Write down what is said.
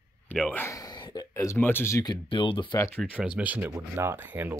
You know, as much as you could build the factory transmission, it would not handle